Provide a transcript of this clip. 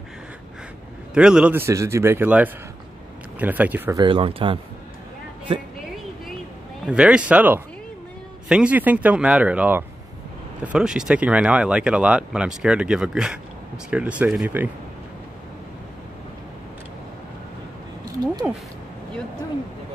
There are little decisions you make in life can affect you for a very long time. Yeah, they're very, very little. Very subtle. Very little. Things you think don't matter at all. The photo she's taking right now, I like it a lot, but I'm scared to give a good, I'm scared to say anything. Move. You're doing.